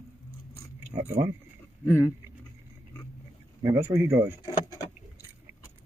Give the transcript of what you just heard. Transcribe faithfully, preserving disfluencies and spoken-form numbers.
That the one? Mm. Maybe that's where he goes.